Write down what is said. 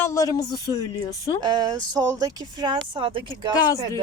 Pedallarımızı söylüyorsun. Soldaki fren, sağdaki gaz Gaz. pedalı.